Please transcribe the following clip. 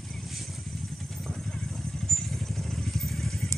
(no speech)